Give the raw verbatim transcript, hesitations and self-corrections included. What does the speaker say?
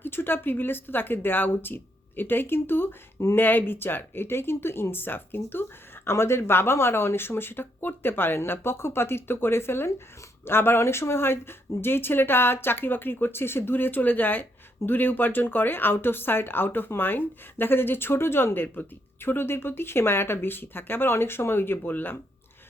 কিছুটা প্রিভিলেজ তো তাকে দেওয়া উচিত। এটাই কিন্তু ন্যায় বিচার, এটাই কিন্তু ইনসাফ। কিন্তু আমাদের বাবা মারা অনেক সময় সেটা করতে পারেন না, পক্ষপাতিত্ব করে ফেলেন। আবার অনেক সময় হয় যেই ছেলেটা চাকরি বাকরি করছে সে দূরে চলে যায়, দূরে উপার্জন করে, out of sight out of mind. দেখা যায় যে ছোটো জনদের প্রতি, ছোটোদের প্রতি সে মায়াটা বেশি থাকে। আবার অনেক সময় ওই যে বললাম।